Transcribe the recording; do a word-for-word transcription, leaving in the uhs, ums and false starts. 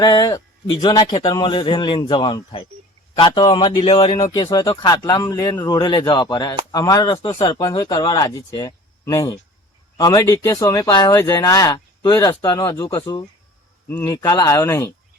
બીજોના ખેતરમાં લઈને લઈને જવાનું થાય, કાં તો અમારે ડિલિવરીનો કેસ હોય તો ખાટલામાં લઈને રોડે લઈ જવા પડે. અમારો રસ્તો સરપંચ હોય કરવા રાજી છે નહીં. અમે ડીકે સ્વામી પાસે હોય જઈને આયા તો એ રસ્તાનો હજુ કશું નિકાલ આવ્યો નહીં.